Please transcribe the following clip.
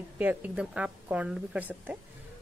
पे एकदम आप कॉर्नर भी कर सकते हैं।